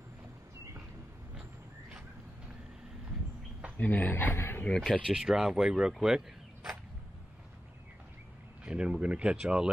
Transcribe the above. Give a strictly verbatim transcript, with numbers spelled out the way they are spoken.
And then we're gonna catch this driveway real quick. And then we're gonna catch y'all later.